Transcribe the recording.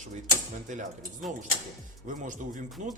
Швидкість вентиляторів. Знову ж таки, ви можете увімкнути.